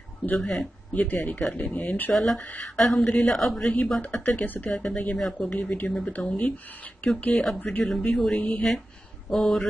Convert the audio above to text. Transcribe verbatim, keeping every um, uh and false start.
जो है ये तैयारी कर लेनी है इंशाअल्लाह, अल्हम्दुलिल्लाह। अब रही बात अत्तर कैसे तैयार करना, ये मैं आपको अगली वीडियो में बताऊंगी, क्योंकि अब वीडियो लंबी हो रही है और।